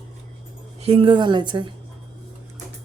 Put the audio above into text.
हिंग घालायचं आहे.